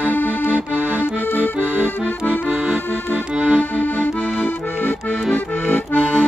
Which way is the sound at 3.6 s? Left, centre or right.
Left.